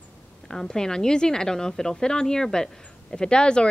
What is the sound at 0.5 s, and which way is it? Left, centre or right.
A woman's voice, centre.